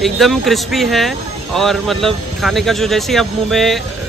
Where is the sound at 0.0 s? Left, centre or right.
Centre.